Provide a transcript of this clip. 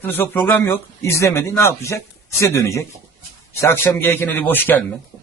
O program yok. İzlemedi. Ne yapacak? Size dönecek. İşte akşam gelirken eli boş gelme.